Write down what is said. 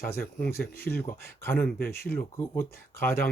자색, 홍색 실과 가는 베 실로 그 옷 가장.